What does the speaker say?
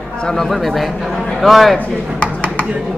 Sao nó vẫn bé bé. Rồi.